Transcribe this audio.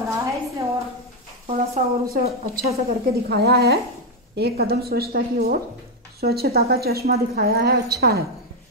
रहा है इसने और थोड़ा सा और उसे अच्छा सा करके दिखाया है। एक कदम स्वच्छता की ओर, स्वच्छता का चश्मा दिखाया है, अच्छा है।